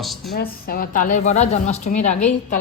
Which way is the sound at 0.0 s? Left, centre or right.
Centre.